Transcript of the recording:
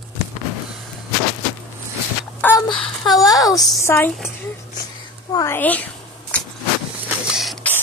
Hello, scientist. Why?